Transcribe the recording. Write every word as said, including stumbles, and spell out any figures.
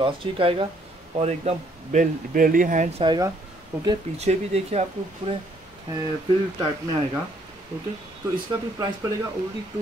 Elastic आएगा और एकदम बेल बेली हैंड्स आएगा। ओके, पीछे भी देखिए आपको पूरे फिल टाइप में आएगा। ओके, तो इसका भी प्राइस पड़ेगा ओनली टू।